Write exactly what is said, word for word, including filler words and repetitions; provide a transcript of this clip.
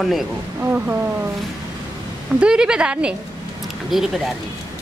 हो। ओहो, दुई रुपियाँ धार्ने? दुई रुपियाँ धार्ने।